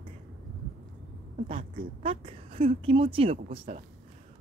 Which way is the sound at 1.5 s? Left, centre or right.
Right.